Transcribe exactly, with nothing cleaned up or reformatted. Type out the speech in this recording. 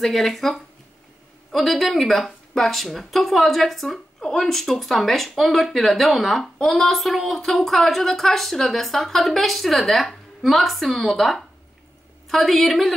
Gerek yok. O dediğim gibi bak şimdi tofu alacaksın on üç doksan beş, on dört lira de ona. Ondan sonra o tavuk harcı da kaç lira desen, hadi beş lira de maksimum o da. Hadi yirmi lira.